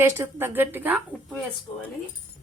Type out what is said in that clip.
Taste తగ్గట్టుగా ఉప్పు వేసుకోవాలి.